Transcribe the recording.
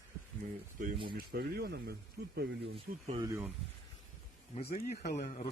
Ми стоїмо між павільйонами, тут павільйон, тут павільйон. Ми заїхали.